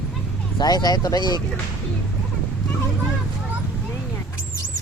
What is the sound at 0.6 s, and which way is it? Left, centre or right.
Speech, left.